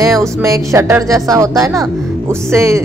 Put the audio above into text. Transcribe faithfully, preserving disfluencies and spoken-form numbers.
उसमें एक शटर जैसा होता है ना, उससे।